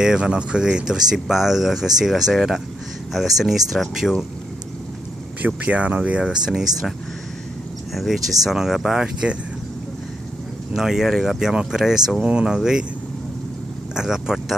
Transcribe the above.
Bevono quelli dove si balla così la sera, alla sinistra, più piano lì alla sinistra. E lì ci sono le barche. Noi ieri l'abbiamo preso uno lì e l'ha portato.